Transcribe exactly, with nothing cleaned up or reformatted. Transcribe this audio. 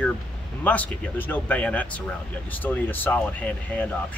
Musket yet. There's no bayonets around yet. You still need a solid hand-to-hand option.